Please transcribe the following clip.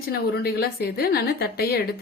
சின்ன உருண்டைகளா சேர்த்து நான் தட்டையை எடுத்து.